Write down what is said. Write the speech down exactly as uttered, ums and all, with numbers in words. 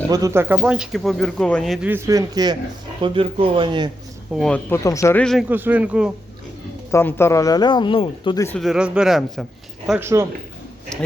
Бо тут кабанчики побірковані, і дві свинки побірковані. От. Потім ще риженьку свинку, там таралялям, ну, туди-сюди розберемося. Так що.